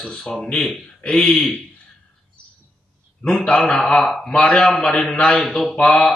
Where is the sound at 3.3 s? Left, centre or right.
Centre.